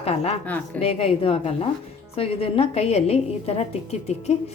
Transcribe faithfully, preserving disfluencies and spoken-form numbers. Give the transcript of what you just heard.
ಅಲ್ಲ, ಬೇಗ ಇದು ಆಗಲ್ಲ. ಸೊ ಇದನ್ನು ಕೈಯಲ್ಲಿ ಈ ಥರ ತಿಕ್ಕಿ ತಿಕ್ಕಿ.